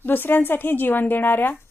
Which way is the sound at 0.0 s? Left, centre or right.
Left.